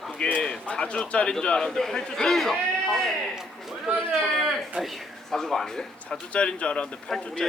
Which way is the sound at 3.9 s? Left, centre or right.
Right.